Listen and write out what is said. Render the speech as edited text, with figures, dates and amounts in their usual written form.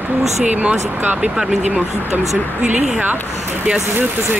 Kuusi maasika piparmündi mojito, mis on ülihea ja siis õhtusöök.